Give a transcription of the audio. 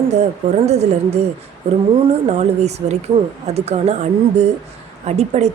பிறந்ததுலேருந்து ஒரு 3-4 வயசு வரைக்கும் அதுக்கான அன்பு, அடிப்படை.